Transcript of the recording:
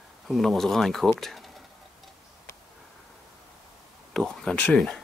Wenn man da mal so reinguckt. Doch, ganz schön.